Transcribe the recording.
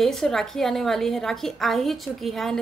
सो राखी आने वाली है, राखी आ ही चुकी है एंड।